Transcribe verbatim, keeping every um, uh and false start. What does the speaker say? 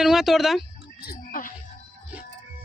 नेनुआ तोड़ दा।